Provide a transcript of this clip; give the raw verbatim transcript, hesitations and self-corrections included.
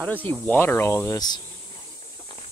How does he water all this?